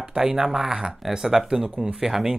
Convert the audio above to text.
Aí na marra, se adaptando com ferramentas.